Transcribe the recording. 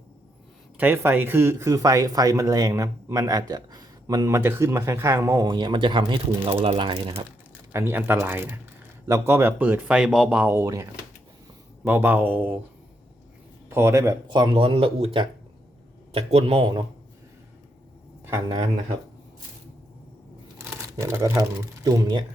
ใช้ไฟคือไฟมันแรงนะ มันอาจจะมันจะขึ้นมาข้างๆหม้ออย่างเงี้ยมันจะทำให้ถุงเราละลายนะครับ อันนี้อันตรายนะแล้วก็แบบเปิดไฟเบาๆเนี่ย เบาๆ พอได้แบบความร้อนระอุจากก้นหม้อเนาะ ผ่านน้ำนะครับ เนี่ยเราก็ทำจุ่มเงี้ย